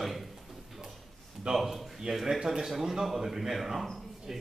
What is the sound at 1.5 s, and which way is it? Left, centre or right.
A man's voice, centre.